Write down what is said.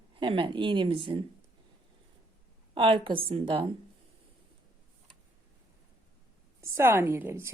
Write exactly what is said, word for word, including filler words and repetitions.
Hemen iğnemizin arkasından saniyeler.